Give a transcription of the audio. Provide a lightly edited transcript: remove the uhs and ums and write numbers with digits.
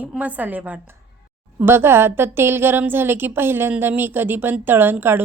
मसाले भात. बघा, आता तेल गरम झालं की पहिल्यांदा मी कधी पण तळण काढून.